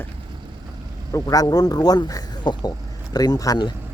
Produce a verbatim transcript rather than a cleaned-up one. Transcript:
ลูกรังร้วนๆโอ้โหรินพันเลย